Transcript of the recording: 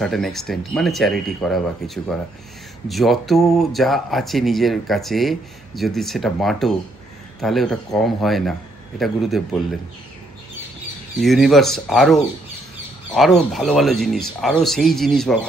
Certain extent, মানে charity করা বা কিছু করা। যত যা আছে নিজের কাছে যদি সেটা বাঁটো, তাহলে ওটা কম হয় না। এটা গুরুদেব বললেন। ইউনিভার্স আরও আরও ভালো ভালো জিনিস, আরও সেই জিনিস বা।